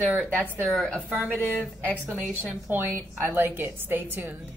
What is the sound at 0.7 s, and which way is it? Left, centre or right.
Speech, centre.